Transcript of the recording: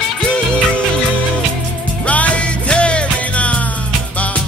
Right here in